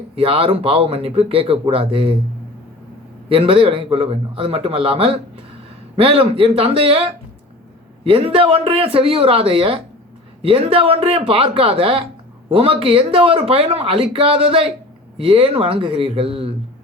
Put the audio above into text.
யாரும் பாவ மன்னிப்பு கேட்கக்கூடாது என்பதை விளங்கிக் கொள்ள வேண்டும். அது மட்டுமல்லாமல் மேலும் என் தந்தையே, எந்த ஒன்றையும் செவியுறாதைய, எந்த ஒன்றையும் பார்க்காத, உமக்கு எந்த ஒரு பயனும் அளிக்காததை ஏன் வணங்குகிறீர்கள்?